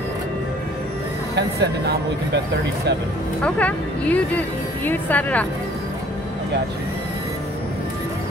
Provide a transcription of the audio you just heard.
10 cent denom, we can bet 37. Okay, you set it up. I got you.